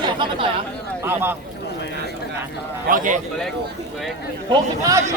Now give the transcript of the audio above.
เข้ามาต่อยเหรอ เปล่าเปล่า โอเค ตัวเล็กตัวเล็ก 65กิโล